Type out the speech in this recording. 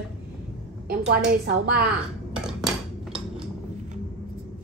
Em qua D63.